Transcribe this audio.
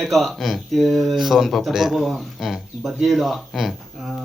సోన్ పాపిడి. బజ్జీలు.